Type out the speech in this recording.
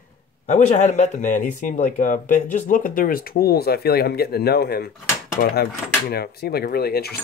I wish I had met the man. He seemed like, but just looking through his tools, I feel like I'm getting to know him. But I, you know, seemed like a really interesting.